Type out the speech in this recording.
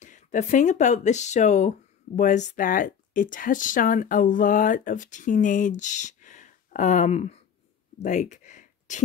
The thing about this show was that it touched on a lot of teenage, like